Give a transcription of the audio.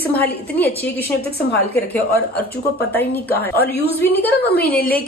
संभाली इतनी अच्छी है, किसी ने अब तक संभाल के रखे और अर्चू को पता ही नहीं कहाँ है और यूज भी नहीं करा मम्मी ने।